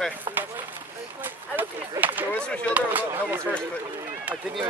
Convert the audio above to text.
There was some shield there was out first, but I didn't even.